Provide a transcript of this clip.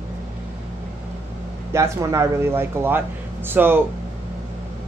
That's one I really like a lot. So.